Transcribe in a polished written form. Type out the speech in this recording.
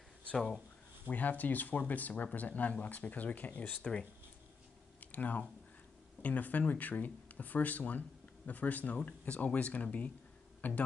So we have to use 4 bits to represent 9 blocks because we can't use 3. Now, in the Fenwick tree, the first node is always going to be a